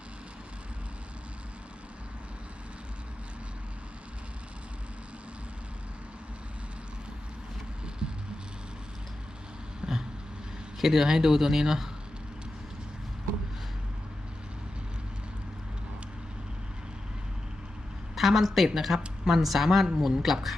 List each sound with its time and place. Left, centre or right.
9.8 s vehicle: right
10.8 s a woman's voice: centre
18.1 s a woman's voice: centre